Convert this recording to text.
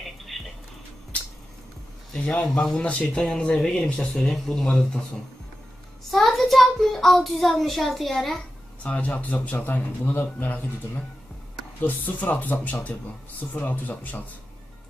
Yani bak bunlar şeytan yalnız eve gelmişler söyleyeyim bu numaradan sonra. Sadece 666 yara. Sadece 666 aynen. Bunu da merak ediyordum ben. Dur 0666 yapalım. 0666.